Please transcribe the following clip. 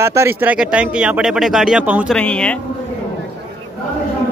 लगातार इस तरह के टैंक यहाँ बड़े बड़े गाड़ियां पहुंच रही हैं।